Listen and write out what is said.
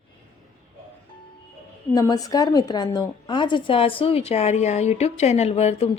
नमस्कार मित्रांनो, आजचा सुविचार या यूट्यूब चॅनलवर तुमचे.